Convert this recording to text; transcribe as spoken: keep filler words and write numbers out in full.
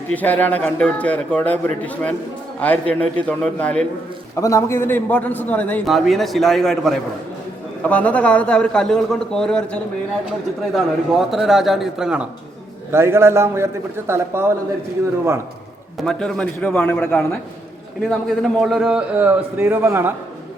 ബ്രിട്ടീഷുകാരാണ് കണ്ടുപിടിച്ച റെക്കോർഡ് ബ്രിട്ടീഷ്മാൻ ആയിരത്തി എണ്ണൂറ്റി തൊണ്ണൂറ്റിനാലിൽ. അപ്പോൾ നമുക്ക് ഇതിന്റെ ഇമ്പോർട്ടൻസ് എന്ന് പറയുന്നത് ഈ നവീന ശിലായുഗമായിട്ട് പറയപ്പെടും. അപ്പോൾ അന്നത്തെ കാലത്ത് അവർ കല്ലുകൾ കൊണ്ട് കോരി വരച്ചാൽ മെയിനായിട്ടുള്ള ഒരു ചിത്രം ഇതാണ്. ഒരു ഗോത്ര രാജാവിന്റെ ചിത്രം കാണാം. കൈകളെല്ലാം ഉയർത്തിപ്പിടിച്ച് തലപ്പാവെല്ലാം ധരിച്ചിരിക്കുന്ന രൂപമാണ്. മറ്റൊരു മനുഷ്യരൂപമാണ് ഇവിടെ കാണുന്നത്. ഇനി നമുക്ക് ഇതിന്റെ മുകളിലൊരു ഏഹ്, സ്ത്രീരൂപം കാണാം.